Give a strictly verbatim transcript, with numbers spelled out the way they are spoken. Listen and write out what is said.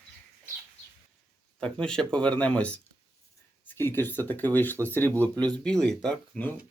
Так, ну ще повернемось. Скільки ж все-таки вийшло срібло плюс білий, так? Ну,